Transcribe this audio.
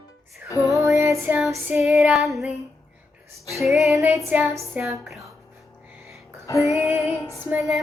Згояться всі рани, розчиниться вся кров. Колись мене.